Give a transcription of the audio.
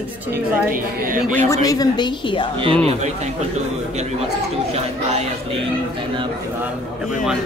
Like, we wouldn't even be here. Yeah, we are very thankful to Gallery 162, Shahid Bhai, Asleen, Zainab, Bilal, everyone.